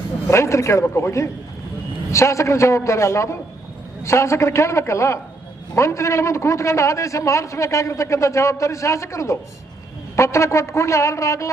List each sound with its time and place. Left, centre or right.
0.3 s a man's voice: left